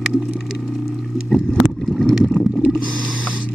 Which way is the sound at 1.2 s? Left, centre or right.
Centre.